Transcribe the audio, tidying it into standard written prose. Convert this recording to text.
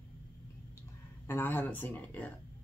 And I haven't seen it yet.